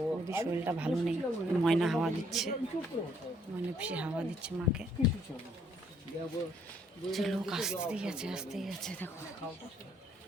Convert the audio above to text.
বৌদির শরীরটা ভালো নেই, ময়না হাওয়া দিচ্ছে, ময়না পিসি হাওয়া দিচ্ছে মাকে। যে লোক আসতেই আছে, আসতেই আছে, দেখো।